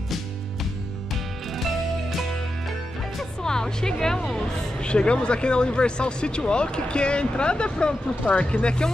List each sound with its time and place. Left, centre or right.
3.4 s a woman's voice: centre